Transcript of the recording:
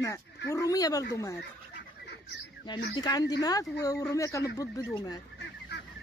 مات، والروميه برضو مات. يعني الديك عندي مات والروميه كانت بتبيض ومات.